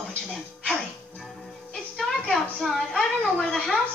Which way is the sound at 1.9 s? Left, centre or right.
Centre.